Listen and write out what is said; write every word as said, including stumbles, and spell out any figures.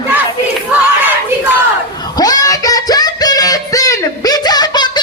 হয়ে গেছে তিরিশ দিন বিচারপতি।